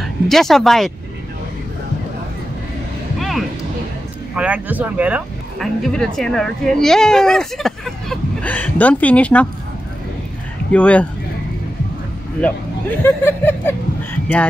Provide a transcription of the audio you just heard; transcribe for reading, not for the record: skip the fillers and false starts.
Just a bite. I like this one better. I can give it a 10 out of 10. Yes. Don't finish now. You will. No. Yeah.